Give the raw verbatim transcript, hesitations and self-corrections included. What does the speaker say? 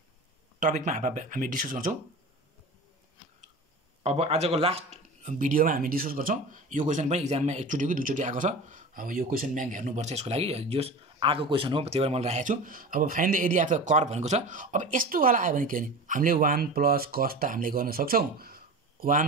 टपिकमा हामी डिस्कस गर्छौँ। अब आजको लास्ट भिडियोमा हामी डिस्कस गर्छौँ। यो क्वेसन पनि इक्जाममा एकचोटि कि दुईचोटि आएको छ। अब यो क्वेसन ब्याङ्क हेर्नुपर्छ यसको लागि, यो आएको क्वेसन हो, त्यही भएर मैले राखेको छु। अब find the area of the curve भनेको छ। अब यस्तोवाला आयो भने के भने हामीले वान प्लस कस त हामीले गर्न सक्छौँ, वान।